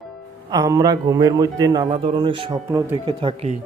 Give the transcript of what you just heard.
আমরা ঘুমের মধ্যে নানা ধরনের স্বপ্ন দেখে থাকি।